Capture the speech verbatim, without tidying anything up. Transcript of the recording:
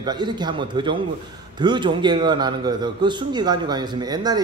이렇게 하면 더 좋은 더 좋은 결과가 나는 거예요. 그 숨겨 가지고 있으면 옛날에.